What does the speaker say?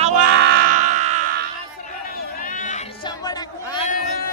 100%.